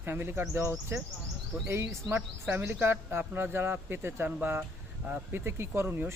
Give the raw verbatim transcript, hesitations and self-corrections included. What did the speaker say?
Family card দেওয়া হচ্ছে। তো এই smart family card আপনারা যারা পেতে চান বা আহ, পেতে কি করণীয়।